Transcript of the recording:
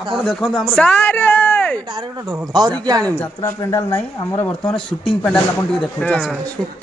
ଆପଣ ଦେଖନ୍ତୁ ଆମର ସାର୍। ଡାଇରେକ୍ଟ ଧରିକି ଆଣିବୁ। ଯାତ୍ରା ପେଣ୍ଡାଲ ନାହିଁ, ଆମର ବର୍ତ୍ତମାନ ସୁଟିଂ ପେଣ୍ଡାଲ। ଆପଣ ଟିକେ ଦେଖନ୍ତୁ, ଆସନ୍ତୁ।